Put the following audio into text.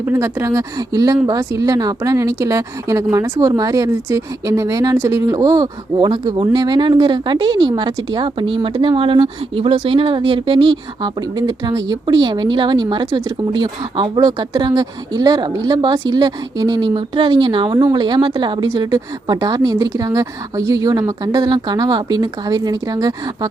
இப்படின்னு கத்துறாங்க. இல்லைங்க பாஸ், இல்லை, நான் அப்போலாம் நினைக்கல, எனக்கு மனசு ஒரு மாதிரியா இருந்துச்சு, என்ன வேணான்னு சொல்லிடுவீங்களா? ஓ, உனக்கு ஒன்று வேணானுங்கிற காட்டி நீ மறைச்சிட்டியா? அப்போ நீ மட்டும்தான் வாழணும், இவ்வளோ சுயநலவாதியாக இருப்பியா நீ? அப்படி இப்படின்னு திட்டுறாங்க. எப்படி என் வெண்ணிலாவை நீ மறைச்சி வச்சிருக்க முடியும்? அவ்வளோ கத்துறாங்க. இல்லை இல்லை பாஸ், இல்லை, என்னை நீங்கள் விட்டுறாதீங்க, நான் ஒன்றும் உங்களை ஏமாத்தலை அப்படின்னு சொல்லிட்டு பட்டார்னு எந்திரிக்கிறாங்க. ஐயோ, நம்ம கண்டதெல்லாம் கனவா அப்படின்னு காவேரி நினைக்கிறாங்க.